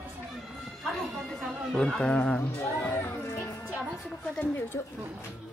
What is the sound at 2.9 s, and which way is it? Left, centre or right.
Music, left.